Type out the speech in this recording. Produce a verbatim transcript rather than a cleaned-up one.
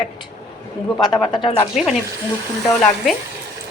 কুমড়ো পাতা পাতাটাও লাগবে, মানে কুমড়ো ফুলটাও লাগবে।